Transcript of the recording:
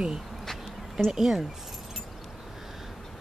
And it ends.